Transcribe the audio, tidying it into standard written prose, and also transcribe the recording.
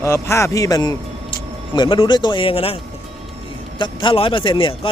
ภาพพี่มัน เหมือนมาดูด้วยตัวเองอะนะ ถ้า100%เนี่ยก็